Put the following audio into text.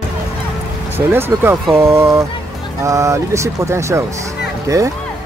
So let's look out for leadership potentials. Okay.